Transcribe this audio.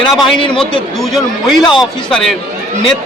সেনাবাহিনীর মধ্যে দুজন মহিলা অফিসারের।